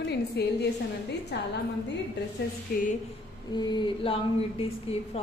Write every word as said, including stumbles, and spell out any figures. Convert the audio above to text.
నేను సేల్ చేశానండి. చాలామంది డ్రెస్సెస్కి, ఈ లాంగ్ మిడ్డీస్కి.